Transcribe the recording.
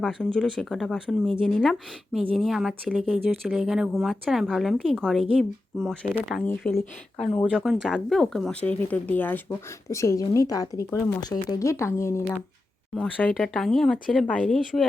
বাসন ছিল সে কটা বাসন মেজে নিলাম। মেজে নিয়ে আমার ছেলেকে, এই যে ছেলে এখানে ঘুমাচ্ছে, আর আমি ভাবলাম কি ঘরে গিয়ে মশারিটা টাঙিয়ে ফেলি, কারণ ও যখন জাগবে ওকে মশারির ভেতর দিয়ে আসবো। তো সেই জন্যেই তাড়াতাড়ি করে মশারিটা গিয়ে টাঙিয়ে নিলাম। মশারিটা টাঙিয়ে আমার ছেলে বাইরেই শুয়ে।